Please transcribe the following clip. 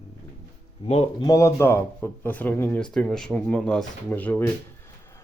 Молода по сравнению з тими, що у нас ми жили.